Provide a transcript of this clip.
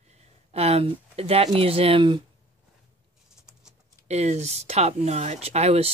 That museum is top notch. I was